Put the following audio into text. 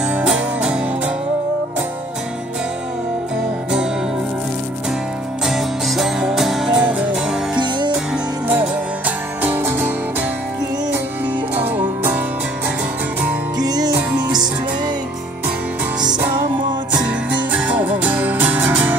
Whoa, whoa, whoa. Someone better give me love, give me hope, give me strength, someone to live for.